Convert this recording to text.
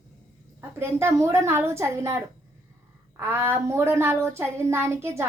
అప్పుడు ఎంత 3 4 చదివినాడు. ఆ 3 4 చదివిన దానికే.